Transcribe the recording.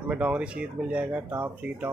में डोंगरी शीट मिल जाएगा, top sheet.